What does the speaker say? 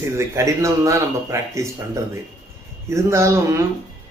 சிறிது கடினம் தான் நம்ம ப்ராக்டிஸ் பண்ணுறது. இருந்தாலும்.